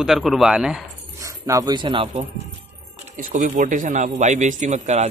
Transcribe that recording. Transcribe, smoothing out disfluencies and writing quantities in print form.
कबूतर कुर्बान है, नापो इसे नापो, इसको भी पोटे से नापो भाई, बेइज्जती मत करा।